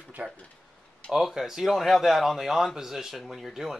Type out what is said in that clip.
Protector. Okay, so you don't have that on the on position when you're doing.